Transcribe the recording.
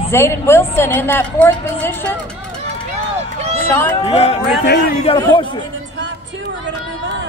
Zayden Wilson in that fourth position. Sean Cook You got to push it. The top two are going to move on.